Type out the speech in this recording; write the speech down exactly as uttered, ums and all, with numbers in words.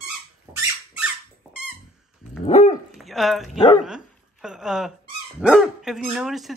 Uh, Yana, uh, uh, have you noticed that